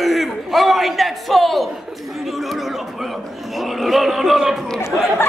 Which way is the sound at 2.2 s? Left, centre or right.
Centre.